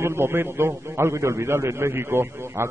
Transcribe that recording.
Un momento, algo inolvidable en México.